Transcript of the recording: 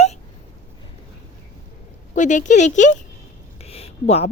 কই দেখি দেখি। বাবা।